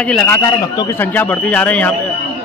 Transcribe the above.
कि लगातार भक्तों की संख्या बढ़ती जा रही है यहाँ पे।